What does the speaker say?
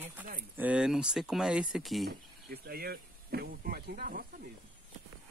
É, não sei como é esse aqui. Esse aí é o tomatinho da roça mesmo.